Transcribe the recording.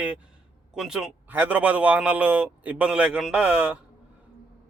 కొంచెం హైదరాబాద్ వాహనాల్లో ఇబ్బంది లేకుండా.